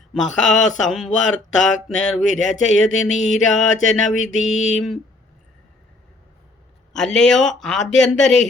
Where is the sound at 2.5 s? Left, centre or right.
Left.